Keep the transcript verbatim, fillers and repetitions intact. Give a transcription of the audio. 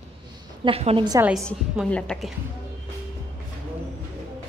না, অনেক জ্বালাইছি মহিলাটাকে।